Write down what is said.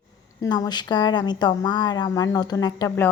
নমস্কার, আমি তমা আর আমার নতুন একটা ব্লগ।